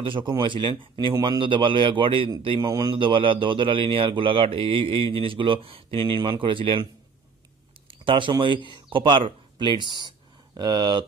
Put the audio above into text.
সক্ষম হয়েছিলেন। তিনি হুমায়ুন দেবালয়া, গুয়াহাটিতে হুমায়ুন দেবালয়া, দোদরা লিনিয়ার, গোলাঘাট, এই জিনিসগুলো তিনি নির্মাণ করেছিলেন। তার সময় কপার প্লেটস।